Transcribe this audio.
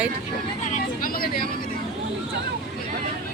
আমাকে দে, আমাকে দে।